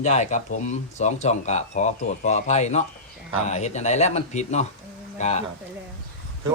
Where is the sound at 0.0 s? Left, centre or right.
Left.